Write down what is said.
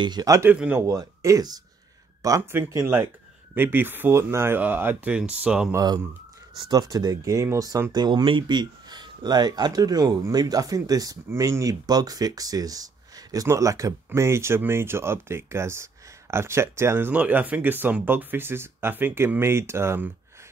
I don't even know what it is, but I'm thinking like maybe Fortnite are adding some stuff to their game or something, or maybe like, I don't know, maybe I think this mainly bug fixes. It's not like a major, major update, guys. I've checked it and it's not, I think it's some bug fixes. I think it made